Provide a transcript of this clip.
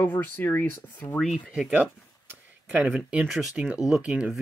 Rover Series 3 pickup. Kind of an interesting looking